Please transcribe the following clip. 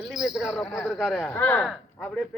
வெள்ளி மீசக்காரர் உட்காந்துருக்காரு. அப்படியே.